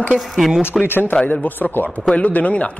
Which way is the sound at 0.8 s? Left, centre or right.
Left.